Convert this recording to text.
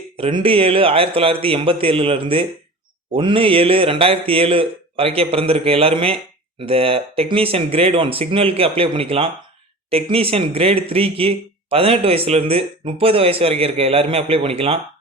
2/7/1987லேருந்து 1/7/2007 வரைக்கும் பிறந்திருக்க எல்லாருமே இந்த டெக்னீஷியன் கிரேட் 1 சிக்னலுக்கு அப்ளை பண்ணிக்கலாம். டெக்னீஷியன் கிரேட் 3க்கு 18 வயசுலேருந்து 30 வயசு வரைக்கும் இருக்க எல்லாருமே அப்ளை பண்ணிக்கலாம்.